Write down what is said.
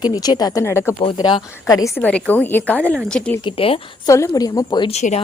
நிச்சயதார்த்தம் நடக்க போகுதுடா. கடைசி வரைக்கும் என் காதல் அஞ்சலி கிட்ட சொல்ல முடியாம போயிடுச்சுடா.